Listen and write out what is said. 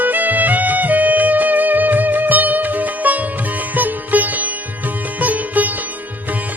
(no speech)